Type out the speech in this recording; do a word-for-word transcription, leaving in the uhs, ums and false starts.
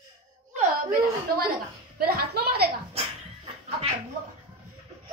मेरे हाथ में मारेगा, मेरे हाथ में मारेगा। अब।